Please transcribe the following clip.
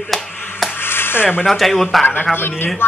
เหมือนเอาใจโอตะนะครับวันนี้